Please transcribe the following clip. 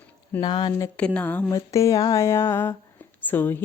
نانک نام دھیایا سوہی۔